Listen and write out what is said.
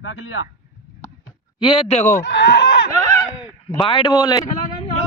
ये देखो white ball है।